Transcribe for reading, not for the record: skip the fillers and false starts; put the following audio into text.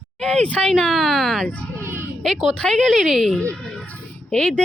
এই সাইনাজ, এই কোথায় গেলি রে? এই।